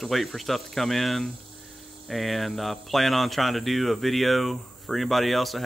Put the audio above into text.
To wait for stuff to come in, and I plan on trying to do a video for anybody else that